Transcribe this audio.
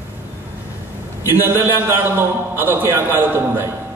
ഇന്നെന്തെല്ലാം കാണുന്നോ അതൊക്കെ ആ കാലത്തുമുണ്ടായി.